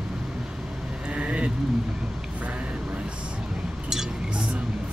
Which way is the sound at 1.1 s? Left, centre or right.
Right.